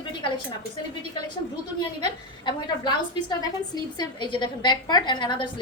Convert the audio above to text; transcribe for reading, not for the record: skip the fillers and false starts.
Celebrity collection আপু, celebrity collection দ্রুত নিয়ে নেবেন। এবং এটা ব্লাউজ পিসটা দেখেন, স্লিভসের এই যে দেখেন back part and another.